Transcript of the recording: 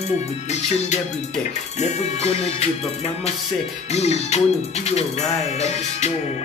Moving each and every day. Never gonna give up. Mama said you gonna be alright. I just know.